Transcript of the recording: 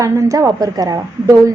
पानांचा वापर करावा. डौल.